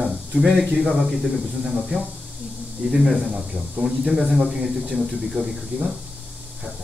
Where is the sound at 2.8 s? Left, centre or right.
Right.